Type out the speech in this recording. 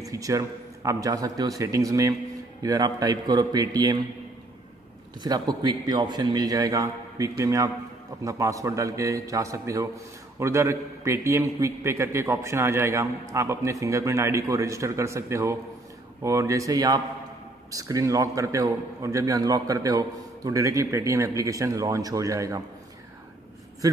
Feature. आप जा सकते हो सेटिंग्स में, इधर आप टाइप करो पेटीएम, तो फिर आपको क्विक पे ऑप्शन मिल जाएगा। क्विक पे में आप अपना पासवर्ड डाल के जा सकते हो और उधर पेटीएम क्विक पे करके एक ऑप्शन आ जाएगा। आप अपने फिंगरप्रिंट आईडी को रजिस्टर कर सकते हो और जैसे ही आप स्क्रीन लॉक करते हो और जब भी अनलॉक करते हो तो directly Paytm application launch हो जाएगा। फिर।